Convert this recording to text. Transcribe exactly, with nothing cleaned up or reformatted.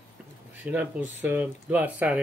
Și n-am pus uh, doar sare.